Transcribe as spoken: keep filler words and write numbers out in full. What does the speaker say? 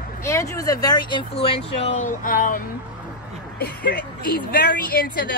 Andrew is a very influential, um, he's very into the